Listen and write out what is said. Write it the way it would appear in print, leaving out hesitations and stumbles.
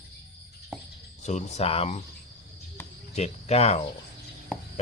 03 79